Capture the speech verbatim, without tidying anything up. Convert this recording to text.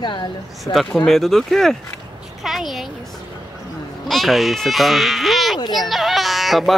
Você tá com medo do quê? Cair, é isso. Não cair, você tá... Segura. Tá.